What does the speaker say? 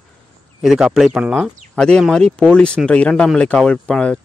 இதுக்கு அப்ளை பண்ணலாம். அதே மாதிரி போலீஸ்ன்ற இரண்டாம் நிலை காவல்.